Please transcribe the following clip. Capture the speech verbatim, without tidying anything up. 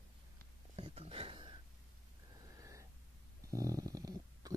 えっとね。うーんと、